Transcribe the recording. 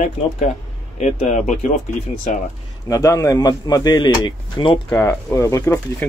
Кнопка — это блокировка дифференциала. На данной модели кнопка блокировка